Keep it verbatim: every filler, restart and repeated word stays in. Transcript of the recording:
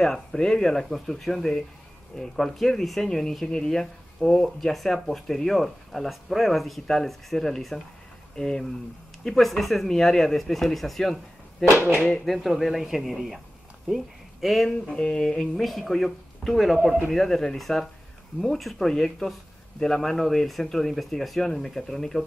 Previo a la construcción de eh, cualquier diseño en ingeniería o ya sea posterior a las pruebas digitales que se realizan. Eh, y pues esa es mi área de especialización dentro de, dentro de la ingeniería, ¿sí? En, eh, en México yo tuve la oportunidad de realizar muchos proyectos de la mano del Centro de Investigación en Mecatrónica.